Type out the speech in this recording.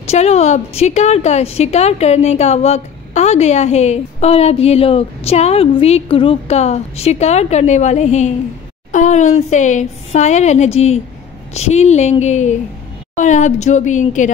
चलो अब शिकार का शिकार करने का वक्त आ गया है। और अब ये लोग 4 वीक ग्रुप का शिकार करने वाले हैं और उनसे फायर एनर्जी छीन लेंगे। और अब जो भी इनके।